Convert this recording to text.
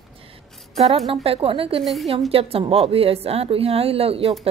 ការ៉ុតនិងប៉េគក់នេះគឺនាងខ្ញុំចិតសម្បកវាឲ្យស្អាតរួចហើយលើកយកទៅ។